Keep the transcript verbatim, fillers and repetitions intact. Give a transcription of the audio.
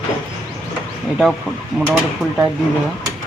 এটাও মোটামুটি ফুল টাইট দিয়ে দেবে।